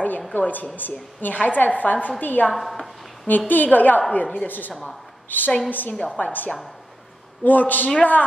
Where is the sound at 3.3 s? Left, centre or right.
Left.